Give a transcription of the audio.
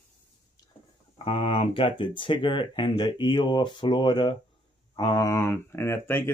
Got the Tigger and the Eeyore Florida. And I think